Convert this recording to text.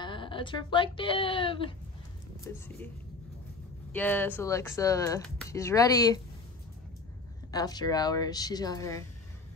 It's reflective. Let's see. Yes, Alexa, she's ready. After hours, she's got her.